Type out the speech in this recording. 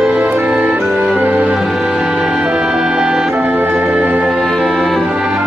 (no speech)